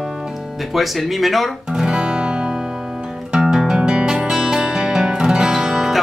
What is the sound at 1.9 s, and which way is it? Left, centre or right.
Music, centre.